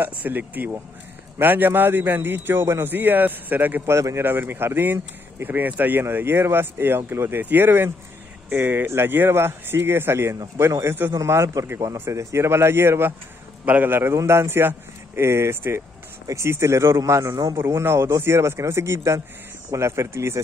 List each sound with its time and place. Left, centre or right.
0.2 s speech: right
3.9 s speech: right